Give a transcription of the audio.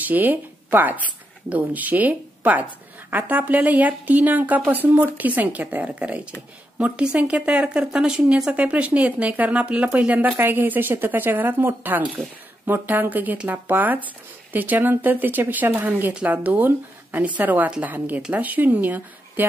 205, 205. आता आपल्याला या तीन अंकापासून मोठी संख्या तयार करायची. मोठी संख्या तयार करताना शून्याचा काही प्रश्न येत नाही, कारण आपल्याला पहिल्यांदा काय घ्यायचं? शतकाच्या घरात मोठा अंक. मोठा अंक घेतला 5, त्याच्यानंतर त्याच्यापेक्षा लहान घेतला 2 आणि सर्वात लहान घेतला 0. त्या.